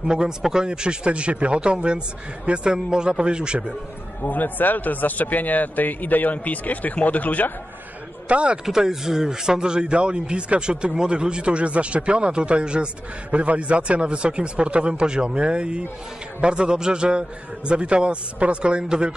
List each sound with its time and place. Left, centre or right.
0.0 s speech: centre
4.2 s speech: left
8.3 s speech: right
8.6 s speech: centre